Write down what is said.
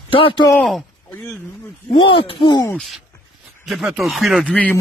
Tato! Ôtwōrz! Gdzie to ôtwiyrŏ drzwi i